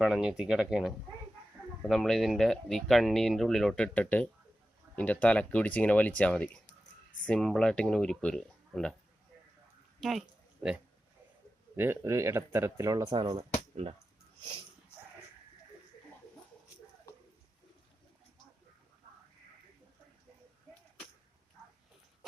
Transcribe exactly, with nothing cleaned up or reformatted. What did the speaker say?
പിണഞ്ഞുത്തി കിടക്കുകയാണ്. അപ്പോൾ നമ്മളിതിന്റെ ഈ കണ്ണി ഇതിന്റെ ഉള്ളിലോട്ട് ഇട്ടിട്ട് ഇതിന്റെ തലക്ക് പിടിച്ച് ഇങ്ങനെ വലിച്ചാൽ മതി. സിമ്പിളായിട്ട് ഇങ്ങനെ ഊരിപ്പോരും. കണ്ടോ? ഇത് ഒരു ഇടത്തരത്തിലുള്ള സാധനമാണ്. കണ്ടോ?